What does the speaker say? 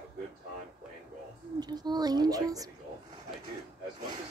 A good time playing golf. Just little I like angels. mini golf. I do. As much as